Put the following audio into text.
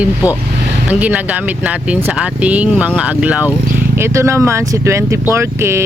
Din po ang ginagamit natin sa ating mga aglaw. Ito naman si 24K.